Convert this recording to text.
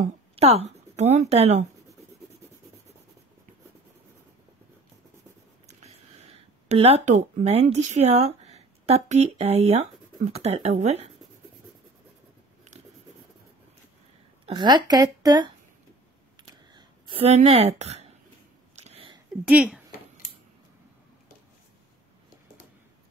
Ta pantalon. Plateau ما عنديش فيها. Tapis هي المقطع الأول. Raquette. Fenêtre. Des.